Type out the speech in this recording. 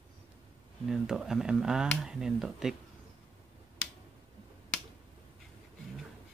Ini untuk MMA, ini untuk TIG.